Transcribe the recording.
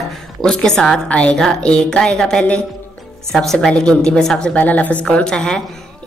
उसके साथ आएगा एक आएगा पहले, सबसे पहले गिनती में सबसे पहला लफ्ज़ कौन सा है?